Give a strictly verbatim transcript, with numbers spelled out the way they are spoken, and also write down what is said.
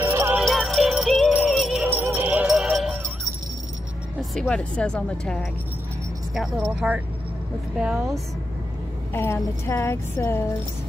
Let's see what it says on the tag. It's got little heart with bells, and the tag says